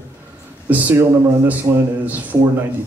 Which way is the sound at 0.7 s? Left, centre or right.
Right.